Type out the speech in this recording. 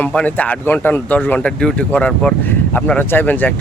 কোম্পানিতে 8 ঘন্টা 10 ঘন্টা ডিউটি করার পর আপনারা চাইবেন যে একটা